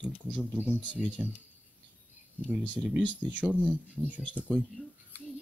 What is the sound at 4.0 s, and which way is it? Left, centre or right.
Speech, centre.